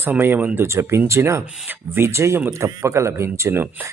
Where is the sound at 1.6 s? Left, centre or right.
Right.